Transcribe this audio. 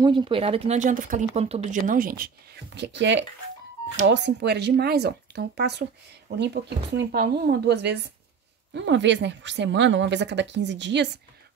Muito empoeirada, que não adianta ficar limpando todo dia não, gente. Porque aqui é roça, empoeira demais, ó. Então, eu limpo aqui, costumo limpar uma, duas vezes. Uma vez, né, por semana, uma vez a cada 15 dias.